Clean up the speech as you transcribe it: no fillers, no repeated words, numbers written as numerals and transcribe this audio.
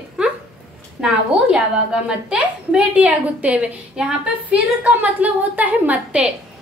ನಾವು ಯಾವಾಗ ಮತ್ತೆ ಭೇಟಿಯಾಗುತ್ತೇವೆ. यहाँ पे फिर का मतलब होता है ಮತ್ತೆ.